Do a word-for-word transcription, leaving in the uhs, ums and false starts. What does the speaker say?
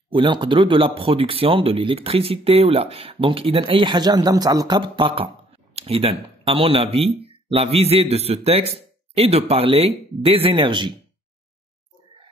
ولا نقدروا de la production de l'électricité ولا. Donc إذا اي حاجة عندها متعلقه بالطاقة. إذا à mon avis, la visée de ce texte est de parler des énergies.